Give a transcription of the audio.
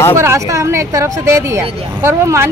रास्ता हमने एक तरफ से दे दिया, पर वो मान।